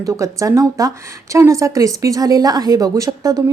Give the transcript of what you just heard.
तो कच्चा नव्हता, छान असा क्रिस्पी झालेला आहे, बघू शकता तुम्ही.